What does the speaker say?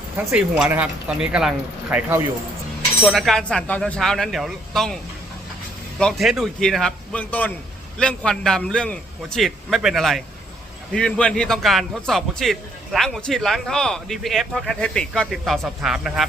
ทั้ง 4 หัวนะครับ ตอนนี้กำลังไขเข้าอยู่ ส่วนอาการสั่นตอนเช้าๆนั้นเดี๋ยวต้อง ลอง test ดูอีกทีนะครับ เบื้องต้นเรื่องควันดำเรื่องหัวฉีดไม่เป็นอะไร พี่เพื่อนๆที่ต้องการทดสอบหัวฉีดล้างหัวฉีดล้างท่อ DPF ท่อ catalytic ก็ติดต่อสอบถามนะครับ